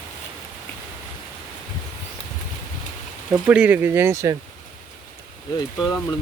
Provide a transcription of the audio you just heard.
எப்படி இருக்குது ஜெனிசன்? இப்போ தான்.